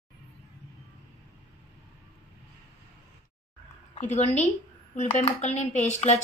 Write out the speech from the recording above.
ఇదిగోండి ఉల్లిపాయ ముక్కలు నేను పేస్ట్లా.